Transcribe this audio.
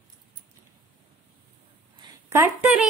கர்த்தரை